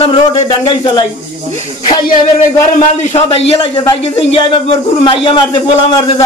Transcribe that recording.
রোডে ব্যাঙ্গাই চালাই খাইয়া এবার ঘরে মাল সব বাইয়ে লাগছে, বাইকে গিয়ে এবার মোর গুরু মাইয়া মারতে পোলা মারতে।